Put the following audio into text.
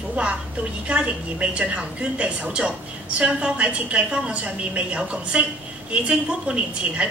府話到而家仍然未進行捐地手續，雙方喺設計方案上面未有共識，而政府半年前喺。